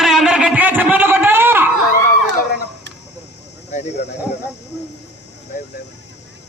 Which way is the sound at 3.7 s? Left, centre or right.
Left.